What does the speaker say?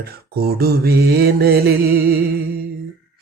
കൊടുവേനലിൽ.